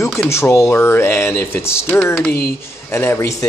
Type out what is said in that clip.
controller and if it's sturdy and everything.